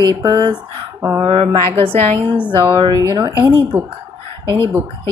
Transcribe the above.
Papers or magazines or any book. Any book.